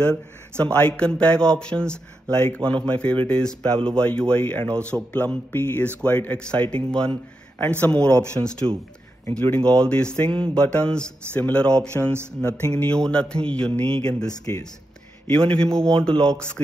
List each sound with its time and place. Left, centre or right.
0.0 s speech: centre
9.3 s speech: centre
15.4 s speech: centre